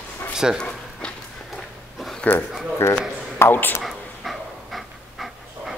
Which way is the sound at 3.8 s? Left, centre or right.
Centre.